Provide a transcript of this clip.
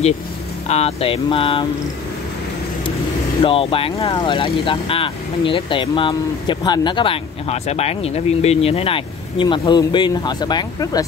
Gì? Tiệm đồ bán gọi là gì ta? Những cái tiệm chụp hình đó các bạn, họ sẽ bán những cái viên pin như thế này. Nhưng mà thường pin họ sẽ bán rất là